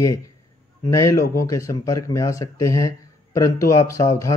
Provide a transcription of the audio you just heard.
नए लोगों के संपर्क में आ सकते हैं, परंतु आप सावधान।